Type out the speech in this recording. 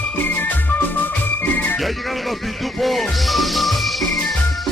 Ya llegaron los pitufos.